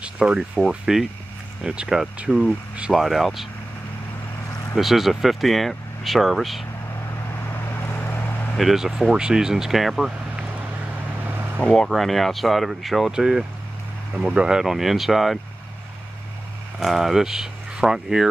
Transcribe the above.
It's 34 feet. It's got two slide outs. This is a 50 amp service. It is a Four Seasons camper. I'll walk around the outside of it and show it to you, and we'll go ahead on the inside. This front here